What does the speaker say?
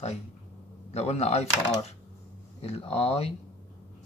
طيب لو قلنا I في R، ال I.